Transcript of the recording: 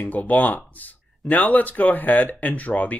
Single bonds. Now let's go ahead and draw the